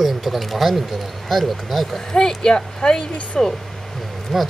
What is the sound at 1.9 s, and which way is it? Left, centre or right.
Speech, centre.